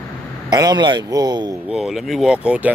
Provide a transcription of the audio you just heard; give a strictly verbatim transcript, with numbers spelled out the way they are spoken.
And I'm like, whoa, whoa, let me walk out and